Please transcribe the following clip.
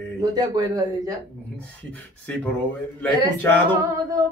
¿No te acuerdas de ella? Sí, pero la he escuchado.